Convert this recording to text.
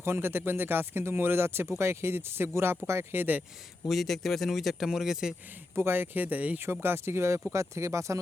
তখন দেখবেন যে গাছ কিন্তু মরে যাচ্ছে, পোকায় খেয়ে দিচ্ছে, গুড়া পোকায় খেয়ে দেয়। ওই যে দেখতে পাচ্ছেন ওই যে একটা মরে গেছে, পোকায় খেয়ে দেয়। এই সব গাছটি কীভাবে পোকার থেকে বাঁচানো।